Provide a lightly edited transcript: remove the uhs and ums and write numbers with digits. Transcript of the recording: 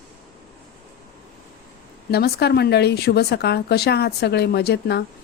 नमस्कार मंडळी, शुभ सकाळ. कशा आहात सगळे? मजेत ना?